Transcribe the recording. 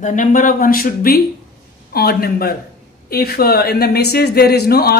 The number of 1 should be odd number. If in the message there is no odd